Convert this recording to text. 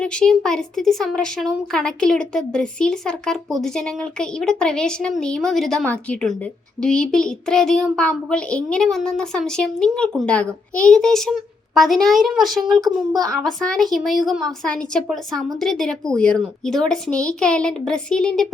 സുരക്ഷയും പരിസ്ഥിതി സംരക്ഷണവും കണക്കിലെടുത്ത് ബ്രസീൽ സർക്കാർ പൊതുജനങ്ങൾക്ക് ഇവിടെ പ്രവേശനം നിയമവിരുദ്ധമാക്കിയിട്ടുണ്ട്. ദ്വീപിൽ ഇത്രയധികം പാമ്പുകൾ എങ്ങനെ വന്നെന്ന സംശയം നിങ്ങൾക്കുണ്ടാകും. ഏകദേശം 10,000 വർഷങ്ങൾക്ക് മുമ്പ് അവസാന ഹിമയുഗം അവസാനിച്ചപ്പോൾ സമുദ്രനിരപ്പ് ഉയർന്നു. ഇതോടെ സ്നേക്ക് ഐലൻഡ് ബ്രസീലിന്റെ